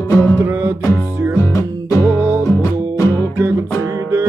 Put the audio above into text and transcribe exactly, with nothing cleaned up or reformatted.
Contradiciendo todo lo que considero.